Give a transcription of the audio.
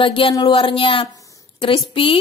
Bagian luarnya crispy.